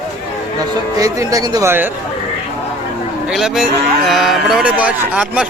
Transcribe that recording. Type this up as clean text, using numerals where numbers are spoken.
দর্শক, এই তিনটা কিন্তু ভাইয়ের। এগুলা মোটামুটি বয়স 8 মাস।